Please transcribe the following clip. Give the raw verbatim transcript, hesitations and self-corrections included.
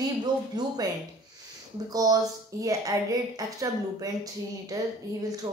Of blue paint, because he added extra blue paint three liters. He will throw.